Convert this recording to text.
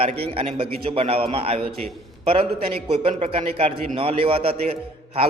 Parking અને બગીચો બનાવવામાં આવ્યો છે, પરંતુ તેની કોઈપણ પ્રકારની કાળજી ન લેવાતા તે હાલ.